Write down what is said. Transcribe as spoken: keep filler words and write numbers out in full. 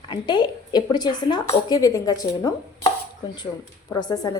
అంటే ఎప్పుడు చేసినా ఒకే విధంగా చేయను, కొంచెం ప్రాసెస్ అనేది.